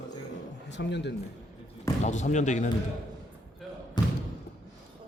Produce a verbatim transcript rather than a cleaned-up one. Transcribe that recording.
삼 년 됐네. 나도 삼 년 되긴 했는데.